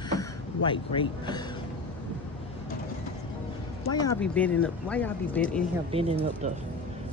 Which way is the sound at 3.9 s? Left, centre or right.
Centre.